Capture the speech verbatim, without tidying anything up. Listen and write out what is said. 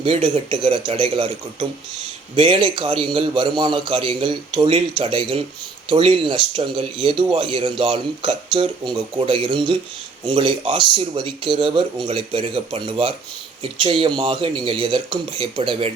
வீடு கட்டுகிற தடைகளாக இருக்கட்டும், வேலை காரியங்கள், வருமான காரியங்கள், தொழில் தடைகள், தொழில் நஷ்டங்கள் எதுவாக இருந்தாலும் கர்த்தர் உங்கள் கூட இருந்து உங்களை ஆசீர்வதிக்கிறவர் உங்களை பெருக பண்ணுவார். நிச்சயமாக நீங்கள் எதற்கும் பயப்பட வேண்டாம்.